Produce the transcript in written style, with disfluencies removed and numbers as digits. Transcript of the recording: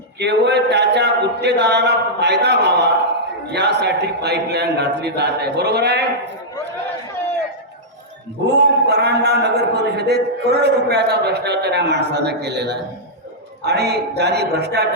केवळ त्याच्या गुत्तेदाराला फायदा व्हावा यासाठी पाईपलाईन घातली जात आहे. बरोबर आहे? भूम परांडा नगर परिषदेत करोडो रुपयाचा भ्रष्टाचार या माणसानं केलेला आहे आणि ज्यांनी भ्रष्टाचार.